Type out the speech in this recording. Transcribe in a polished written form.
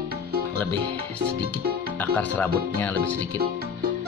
Lebih sedikit akar serabutnya, lebih sedikit.